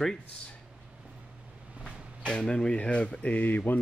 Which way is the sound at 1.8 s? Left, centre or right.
Centre.